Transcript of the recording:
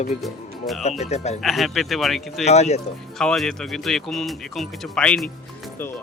অভিজ্ঞতা পেতে পারেন। হ্যাঁ, পেতে পারে, কিন্তু খাওয়া যেত। খাওয়া যেত, কিন্তু এরকম এরকম কিছু পাইনি তো।